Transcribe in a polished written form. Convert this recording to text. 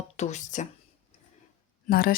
Мотузці. Нарешті.